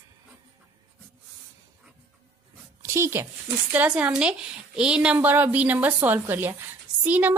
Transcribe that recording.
ठीक है, इस तरह से हमने ए नंबर और B number solve कर लिया। सी नंबर।